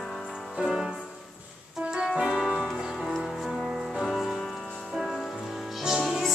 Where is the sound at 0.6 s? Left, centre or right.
Centre.